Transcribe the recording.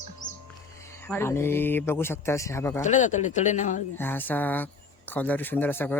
आणि बघू शकता, ह्या बघा. तडे तडे तडे नाही. ह्या असा कौलारू सुंदर असा घर.